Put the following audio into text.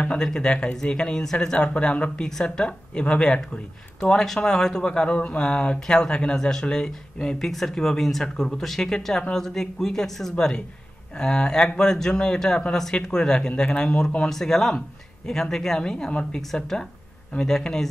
আপনাদেরকে দেখাই যে এখানে ইনসার্টে যাওয়ার পরে আমরা পিকচারটা এভাবে অ্যাড করি। তো অনেক সময় হয়তো বা কারোর খেয়াল থাকে না যে আসলে পিকচার কীভাবে ইনসার্ট করব। তো সেক্ষেত্রে আপনারা যদি কুইক অ্যাক্সেস বারে একবারের জন্য এটা আপনারা সেট করে রাখেন, দেখেন আমি মোর কমান্ডসে গেলাম, এখান থেকে আমি আমার পিকচারটা আমি দেখেন এই।